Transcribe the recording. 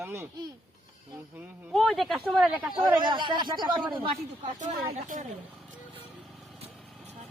ওই যে কাস্টমার আছে, কাস্টমার আছে, আস্তে আস্তে কাস্টমার আছে। কাস্টমার আছে, কাস্টমার আছে।